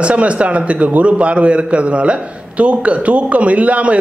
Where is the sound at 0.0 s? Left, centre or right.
Right.